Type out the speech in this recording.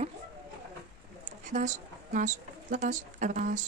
11، 12، 13، 14.